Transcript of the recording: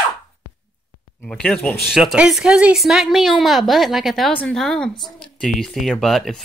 My kids won't shut up. It's because he smacked me on my butt like 1,000 times. Do you see your butt? It's